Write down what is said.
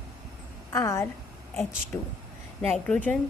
R H2. Nitrogen.